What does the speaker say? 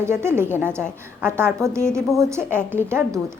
যাতে লেগে না যায়। আর তারপর দিয়ে দিব হচ্ছে 1 লিটার দুধ।